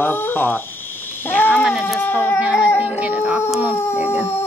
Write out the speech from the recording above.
Cost. Yeah, I'm going to just hold him if you can get it off. There you go.